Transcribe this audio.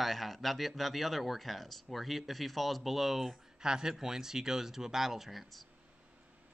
That the other orc has, where if he falls below half hit points, he goes into a battle trance.